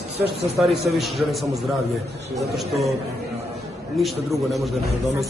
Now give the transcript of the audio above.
Sve što sam stariji, sve više želim samo zdravlje, zato što ništa drugo ne može da me nadomesti.